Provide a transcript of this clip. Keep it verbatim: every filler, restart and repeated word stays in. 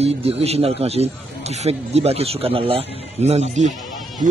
De Reginald Cangé qui fait débarquer sur le canal là dans l'idée.